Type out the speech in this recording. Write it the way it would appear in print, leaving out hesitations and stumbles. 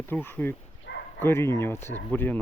Витрушую коріння оце з бур'яна.